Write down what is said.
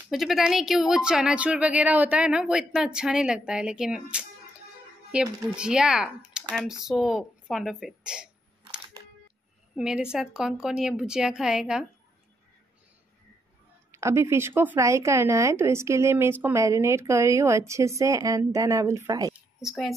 मुझे पता नहीं क्यों वो चनाचूर वगैरह होता है ना, वो इतना अच्छा नहीं लगता है, लेकिन ये भुजिया I am so fond of it. मेरे साथ कौन कौन ये भुजिया खाएगा? अभी फ़िश को फ्राई करना है, तो इसके लिए मैं इसको मैरिनेट कर रही हूँ अच्छे से and then I will fry. इसको।